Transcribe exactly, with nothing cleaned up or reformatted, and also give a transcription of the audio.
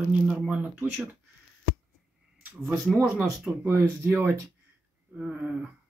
Они нормально точат. Возможно, чтобы сделать э,